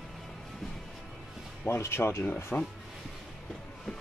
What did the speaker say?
Wireless charging at the front.